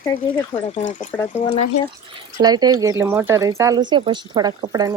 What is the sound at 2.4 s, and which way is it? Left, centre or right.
Speech, centre.